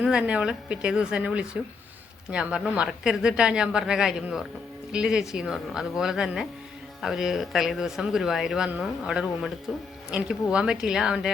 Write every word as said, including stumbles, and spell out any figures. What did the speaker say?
തന്നെ അവൾ പിറ്റേ ദിവസം തന്നെ വിളിച്ചു. ഞാൻ പറഞ്ഞു, മറക്കരുതിട്ടാ ഞാൻ പറഞ്ഞ കാര്യം എന്ന് പറഞ്ഞു. ഇല്ല ചേച്ചി എന്ന് പറഞ്ഞു. അതുപോലെ തന്നെ അവർ തലേ ദിവസം ഗുരുവായൂർ വന്നു, അവിടെ റൂമെടുത്തു. എനിക്ക് പോകാൻ പറ്റിയില്ല, അവന്റെ.